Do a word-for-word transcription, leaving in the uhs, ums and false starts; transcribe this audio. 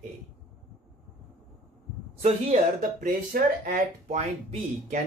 A. So here the pressure at point B can